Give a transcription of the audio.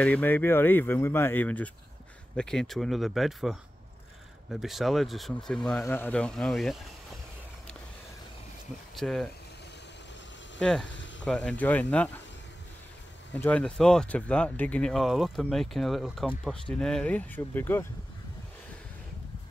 Area maybe, or even we might even just make it into another bed for maybe salads or something like that. I don't know yet. But yeah, quite enjoying that. Enjoying the thought of that, digging it all up and making a little composting area. Should be good.